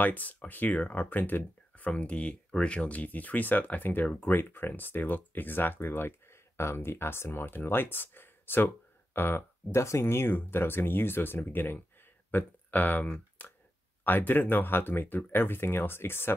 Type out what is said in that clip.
Lights here are printed from the original GT3 set. I think they're great prints. They look exactly like the Aston Martin lights. So definitely knew that I was going to use those in the beginning, but I didn't know how to make everything else except